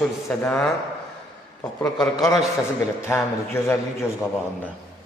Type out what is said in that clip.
Çöl hissədən. Bax, bura qaraj hissəsi belə təmiri, gözəlliyi göz qabağında.